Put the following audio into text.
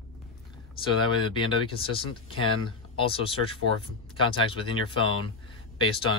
So that way the BMW Consistant can also search for contacts within your phone based on